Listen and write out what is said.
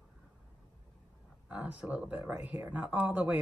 Just a little bit right here. Not all the way